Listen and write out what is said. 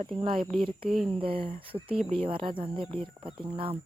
பார்த்தீங்களா எப்படி இருக்குது? இந்த சுற்றி இப்படி வர்றது வந்து எப்படி இருக்குது பார்த்தீங்களா?